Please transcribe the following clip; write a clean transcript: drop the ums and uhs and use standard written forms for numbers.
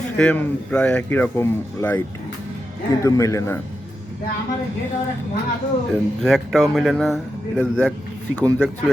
Same প্রায় একই রকম লাইট, কিন্তু মেলে না। জ্যাকটাও মেলে না। এটা জ্যাক চিকন জ্যাক ছিল।